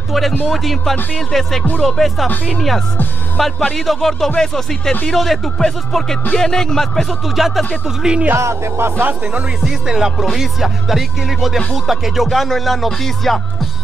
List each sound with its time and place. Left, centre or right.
0.5 s speech: centre
8.0 s music: centre
8.4 s music: right
9.6 s music: centre
10.2 s speech: centre